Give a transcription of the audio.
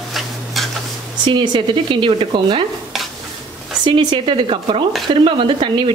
சீனியை சேர்த்துட்டு கிண்டி விட்டுக்கோங்க. சீனி சேர்த்ததுக்கப்புறம் திரும்ப வந்து தண்ணி.